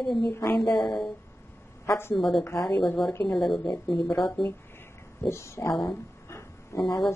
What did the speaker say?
And he find a Hudson motor car. He was working a little bit, and he brought me this Ellen. And I was